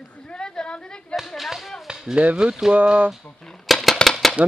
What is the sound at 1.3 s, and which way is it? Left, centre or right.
Tap, centre.